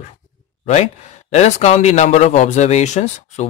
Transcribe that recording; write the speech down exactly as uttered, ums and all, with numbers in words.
right? Let us count the number of observations. So